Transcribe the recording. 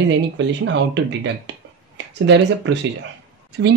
Is any collision, how to deduct? So there is a procedure. So we